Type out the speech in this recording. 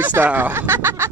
Style.